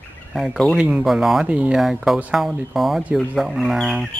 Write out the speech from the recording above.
Cấu hình của nó thì cầu sau thì có chiều rộng là